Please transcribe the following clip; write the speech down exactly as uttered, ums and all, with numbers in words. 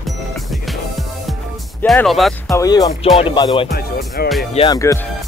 Yeah, not bad. How are you? I'm Jordan, by the way. Hi Jordan, how are you? Yeah, I'm good.